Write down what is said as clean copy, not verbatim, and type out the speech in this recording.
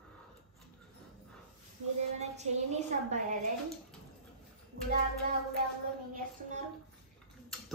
మీరేమైనా చైనీస్ అబ్బాయా డాడీ? గుడా గుడా గుడా గుడా మింగేస్తున్నారు.